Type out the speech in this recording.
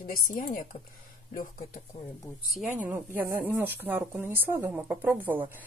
3D сияние, как легкое такое будет сияние. Ну, я немножко на руку нанесла дома, попробовала.